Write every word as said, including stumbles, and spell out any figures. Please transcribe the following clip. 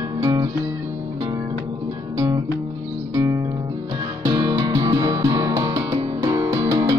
(no speech)